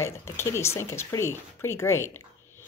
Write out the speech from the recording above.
That the kiddies think is pretty, pretty great.